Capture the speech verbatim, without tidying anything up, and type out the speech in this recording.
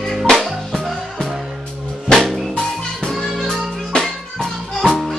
(no speech)